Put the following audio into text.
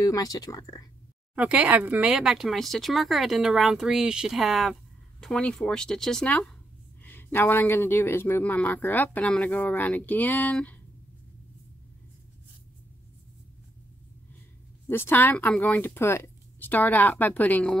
My stitch marker. Okay, I've made it back to my stitch marker. At the end of round 3, you should have 24 stitches now. Now what I'm going to do is move my marker up, and I'm going to go around again. This time I'm going to start out by putting